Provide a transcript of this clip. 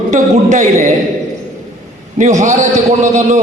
ದೊಡ್ಡ ಗುಡ್ಡ ಇದೆ, ನೀವು ಹಾರ ತಗೊಂಡದನ್ನು.